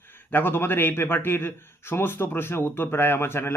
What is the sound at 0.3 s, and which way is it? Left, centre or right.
A man's voice, left.